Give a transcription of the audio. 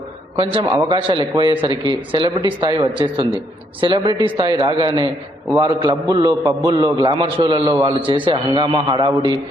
కొంచెం అవకాశాలు ఎక్కువయ్యేసరికి సెలబ్రిటీ స్థాయి వచ్చేస్తుంది. సెలబ్రిటీ స్థాయి రాగానే వారు క్లబ్బుల్లో, పబ్బుల్లో, గ్లామర్ షోలలో వాళ్ళు చేసే హంగామా, హడావుడి.